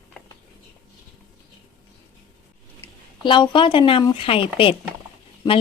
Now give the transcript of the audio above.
เราก็จะนำไข่เป็ด มา